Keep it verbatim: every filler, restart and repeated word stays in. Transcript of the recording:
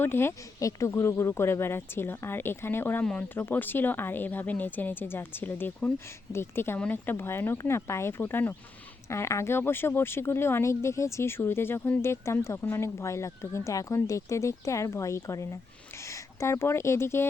উঠে একটু ঘুরু ঘুরু করে বেড়াচ্ছিল। আর এখানে ওরা মন্ত্র পড়ছিল আর এভাবে নেচে নেচে যাচ্ছিল। দেখুন, দেখতে কেমন একটা ভয়ানক না, পায়ে ফোটানো। আর আগে অবশ্য বড়শিগুলি অনেক দেখেছি, শুরুতে যখন দেখতাম তখন অনেক ভয় লাগতো, কিন্তু এখন দেখতে দেখতে আর ভয়ই করে না। তারপর এদিকে।